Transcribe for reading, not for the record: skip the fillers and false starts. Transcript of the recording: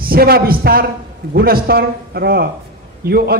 सेवा विस्तार, गुणस्तर र यो।